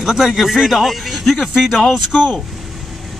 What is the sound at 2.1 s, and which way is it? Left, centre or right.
Speech, centre.